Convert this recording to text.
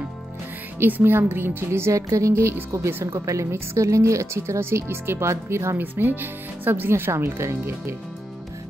इसमें हम green chillies add करेंगे। इसको बेसन को पहले मिक्स कर लेंगे अच्छी तरह से। इसके बाद फिर हम इसमें सब्जियां शामिल करेंगे।